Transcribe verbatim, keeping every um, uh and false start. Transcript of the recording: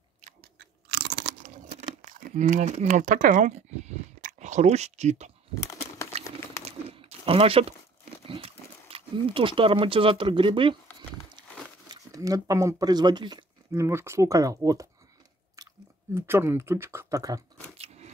Ну, ну, такая она хрустит. А насчет то, что ароматизатор грибы, это, по-моему, производитель немножко слукавил. Вот. Черная тучка такая.